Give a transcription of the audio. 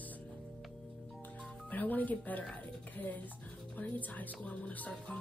But I want to get better at it because when I get to high school, I want to start.